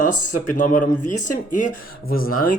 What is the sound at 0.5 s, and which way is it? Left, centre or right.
Speech, left.